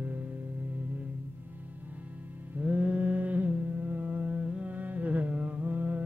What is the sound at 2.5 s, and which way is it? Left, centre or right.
Mantra, right.